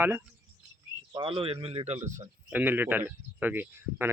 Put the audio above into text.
పాలు? పాలు 8 లీటర్లు ఇస్తాను. 8 లీటర్లు, ఓకే. మన.